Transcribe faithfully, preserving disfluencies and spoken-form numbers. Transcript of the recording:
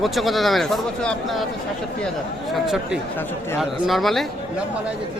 সর্বোচ্চ কত দামের আছে? সর্বোচ্চ আপনার আছে সাতষট্টি হাজার। সাতষট্টি। সাতষট্টি। আর নর্মালে? লম্বা লাগে।